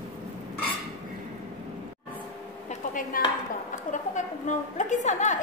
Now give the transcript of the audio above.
Dako kay naong ba? Ako dako kay pugnaw. Lagi sana.